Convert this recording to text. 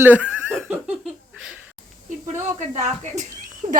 ఇప్పుడు ఒక.